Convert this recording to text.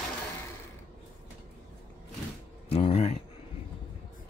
All right.